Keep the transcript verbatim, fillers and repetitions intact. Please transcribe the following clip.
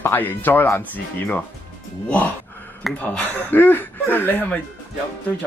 大型災難事件喎。哇！點拍啊？喂，你係咪有對象？